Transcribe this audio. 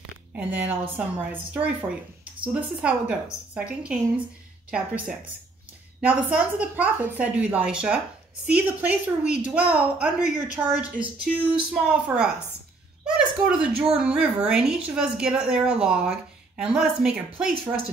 And then I'll summarize the story for you. So this is how it goes. 2 Kings chapter 6. Now the sons of the prophet said to Elisha, "See, the place where we dwell under your charge is too small for us. Let us go to the Jordan River, and each of us get there a log, and let us make a place for us to